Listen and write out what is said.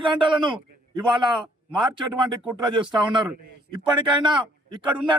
గంటలను ఇవాళ మార్చేటువంటి కుట్ర చేస్తా ఉన్నారు. ఇప్పటికైనా ఇక్కడ ఉన్న